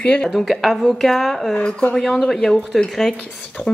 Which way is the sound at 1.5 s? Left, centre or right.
Centre.